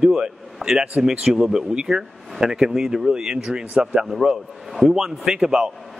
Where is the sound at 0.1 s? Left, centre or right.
Centre.